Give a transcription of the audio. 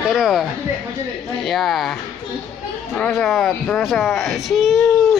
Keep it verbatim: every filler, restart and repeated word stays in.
Turun. Ya. Merosot, merosot. Siu.